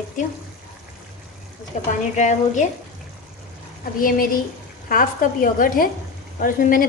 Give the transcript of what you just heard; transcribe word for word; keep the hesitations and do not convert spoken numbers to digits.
देखती हूँ, इसका पानी ड्राई हो गया। अब ये मेरी half cup yogurt है और इसमें मैंने।